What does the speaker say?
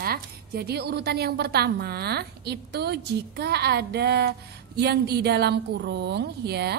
Jadi urutan yang pertama itu jika ada yang di dalam kurung ya.